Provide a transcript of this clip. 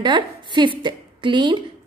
Fifth, cleaned.